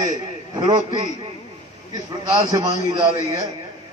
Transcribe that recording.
फिरौती किस प्रकार से मांगी जा रही है।